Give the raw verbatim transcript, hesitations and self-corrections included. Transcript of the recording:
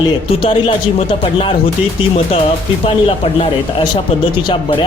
तुतारीला जी मतं पडणार होती ती मतं पिपाणीला पडणार आहेत, अशा पद्धतीच्या बऱ्याच.